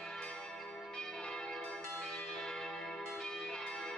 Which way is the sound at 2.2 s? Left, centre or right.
Centre.